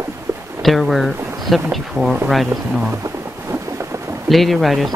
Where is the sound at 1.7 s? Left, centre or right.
Centre.